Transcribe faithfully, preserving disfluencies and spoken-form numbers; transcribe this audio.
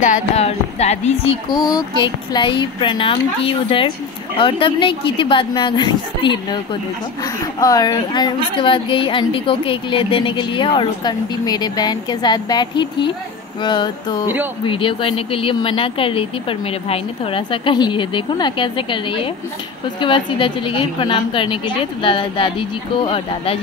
दादा और दादी जी को केक खिलाई, प्रणाम की उधर, और तब नहीं की थी, बाद में आ गई थी इन लोगों को देखो। और उसके बाद गई आंटी को केक ले देने के लिए, और वो आंटी मेरे बहन के साथ बैठी थी तो वीडियो करने के लिए मना कर रही थी, पर मेरे भाई ने थोड़ा सा कर लिए, देखो ना कैसे कर रही है। उसके बाद सीधा चली गई प्रणाम करने के लिए, तो दादा दादी जी को और दादाजी।